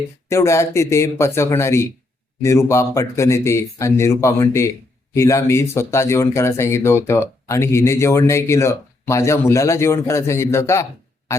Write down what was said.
तेवढ्यात तिथे पचकणारी निरूपा पटकन येते आणि निरूपा म्हणते, हिला मी स्वतः जेवण करायला सांगितलं होतं आणि हिने जेवण नाही केलं, माझ्या मुलाला जेवण करायला सांगितलं का?